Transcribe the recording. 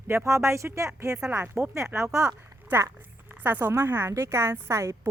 เดี๋ยวพอใบชุดเนี้ยเพสลาดปุ๊บเนี่ยเราก็จะ สะสมอาหารด้วยการใส่ปุ๋ย